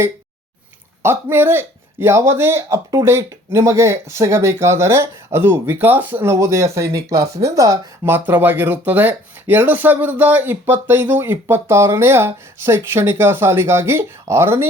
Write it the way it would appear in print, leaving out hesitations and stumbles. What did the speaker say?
ಆತ್ಮೀಯರೇ, ಯಾವುದೇ up to date ನಿಮಗೆ ಸಿಗಬೇಕಾದರೆ ಅದು ವಿಕಾಸ್ ನವೋದಯ ಸೈನಿಕ್ ಕ್ಲಾಸ್ನಿಂದ ಮಾತ್ರವಾಗಿರುತ್ತದೆ. 2025-26ನೆಯ ಶೈಕ್ಷಣಿಕ ಸಾಲಿಗಾಗಿ ಆರನೇ.